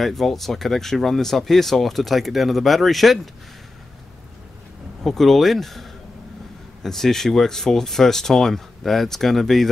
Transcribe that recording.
Volts I could actually run this up here, so I'll have to take it down to the battery shed, hook it all in, and see if she works for first time. That's going to be